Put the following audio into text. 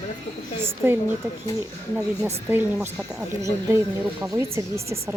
Стильні такі, навіть не стильні, можна сказати, а дуже дивні рукавиці.